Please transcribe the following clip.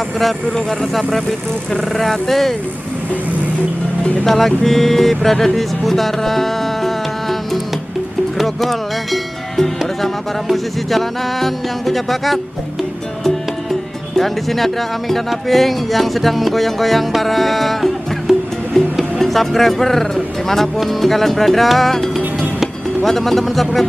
Subscribe dulu karena subscribe itu gratis. Kita lagi berada di seputaran Grogol ya, bersama para musisi jalanan yang punya bakat. Dan di sini ada Aming dan Aping yang sedang menggoyang-goyang para subscriber dimanapun kalian berada. Buat teman-teman subscriber.